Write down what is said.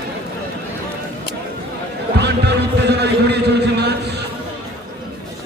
টান টান উত্তেজনায় গড়িয়ে চলছে ম্যাচ।